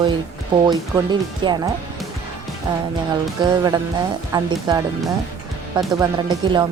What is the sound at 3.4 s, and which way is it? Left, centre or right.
Speech, centre.